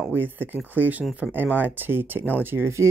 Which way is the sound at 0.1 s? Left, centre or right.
Right.